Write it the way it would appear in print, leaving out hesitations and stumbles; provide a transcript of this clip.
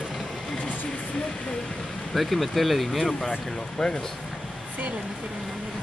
Pero hay que meterle dinero para que lo juegues. Sí, le metieron dinero.